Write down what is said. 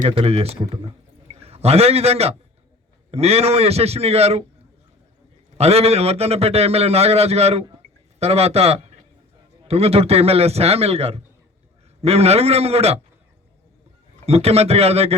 తెలియజేసుకుంటున్నా. అదేవిధంగా నేను, యశస్విని గారు, అదేవిధంగా వర్ధన్నపేట ఎమ్మెల్యే నాగరాజు గారు, తర్వాత తుంగతుర్తి ఎమ్మెల్యే శామ్యుల్ గారు, మేము నలుగురం కూడా ముఖ్యమంత్రి గారి దగ్గర.